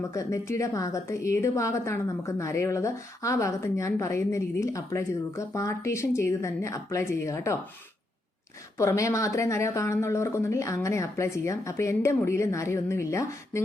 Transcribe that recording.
നമുക്ക് നെറ്റിയുടെ ഭാഗത്ത് ഏത് ഭാഗത്താണ് നമുക്ക് നരയുള്ളത് ആ ഭാഗത്ത് ഞാൻ പറയുന്ന രീതിയിൽ അപ്ലൈ ചെയ്ത് കൊടുക്കുക. പാർട്ടീഷൻ ചെയ്ത് തന്നെ അപ്ലൈ ചെയ്യുക കേട്ടോ. പുറമേ മാത്രമേ നര കാണുന്നുള്ളവർക്കൊന്നുണ്ടെങ്കിൽ അങ്ങനെ അപ്ലൈ ചെയ്യാം. അപ്പോൾ എൻ്റെ മുടിയിൽ നരയൊന്നുമില്ല.